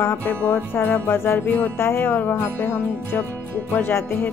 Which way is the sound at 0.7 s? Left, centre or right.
Left.